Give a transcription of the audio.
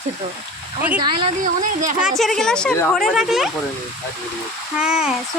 তো আমার জানলা দিয়ে অনেক দেখা কাচের গ্লাসে ভরে রাখলে। হ্যাঁ।